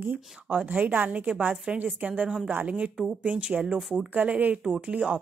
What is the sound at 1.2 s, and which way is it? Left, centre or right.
A woman's voice, right.